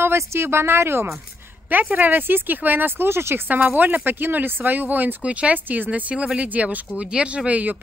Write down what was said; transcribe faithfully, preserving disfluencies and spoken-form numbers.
Новости Ибанариума. Пятеро российских военнослужащих самовольно покинули свою воинскую часть и изнасиловали девушку, удерживая ее.